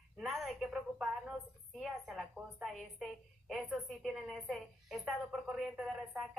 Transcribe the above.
Nada de qué preocuparnos, sí hacia la costa este, estos sí tienen ese estado por corriente de resaca.